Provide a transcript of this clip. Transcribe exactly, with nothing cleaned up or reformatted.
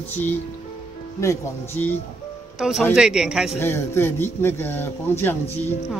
肌、内广肌，都从这一点开始。还有对，那个缝匠机。